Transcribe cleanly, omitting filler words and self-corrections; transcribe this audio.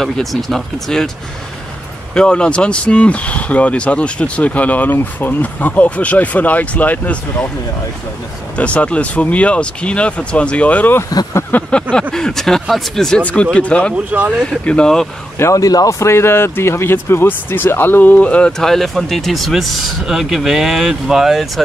Habe ich jetzt nicht nachgezählt. Ja, und ansonsten, ja, die Sattelstütze, keine Ahnung, von auch wahrscheinlich von AX Lightness. Wird auch eine AX Lightness. Ja. Der Sattel ist von mir aus China für 20 Euro. Der hat es bis jetzt gut getan. Genau. Ja, und die Laufräder, die habe ich jetzt bewusst diese Alu-Teile von DT Swiss gewählt, weil es halt